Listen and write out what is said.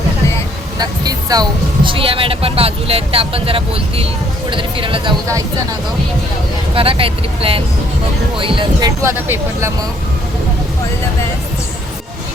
नक्कीच जाऊ. श्रिया मॅडम पण बाजूला आहेत, त्या पण जरा बोलतील, कुठेतरी फिरायला जाऊ. जायचं ना गं? करा काहीतरी प्लॅन, बघू होईलच. भेटू आता पेपरला मग. All the best.